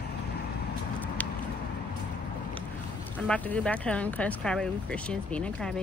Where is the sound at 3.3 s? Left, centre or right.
Centre.